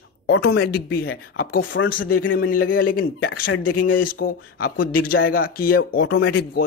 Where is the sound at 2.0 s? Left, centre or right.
Left.